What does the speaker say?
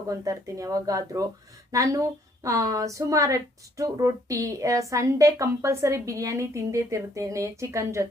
ತೊಗೊತಾ ಇರ್ತೀನಿ ಯಾವಾಗಾದರೂ. ನಾನು ಸುಮಾರಷ್ಟು ರೊಟ್ಟಿ, ಸಂಡೇ ಕಂಪಲ್ಸರಿ ಬಿರಿಯಾನಿ ತಿಂದೇ ತಿರ್ತೀನಿ ಚಿಕನ್ ಜೊತೆ.